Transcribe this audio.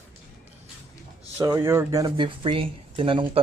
So you're gonna be free. Tinanong.